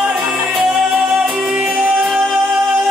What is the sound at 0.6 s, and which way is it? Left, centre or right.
Music, centre.